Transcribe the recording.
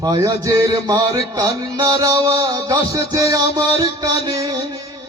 ফায়াজের মার কান্নার আওয়াজ আসছে আমার কানে।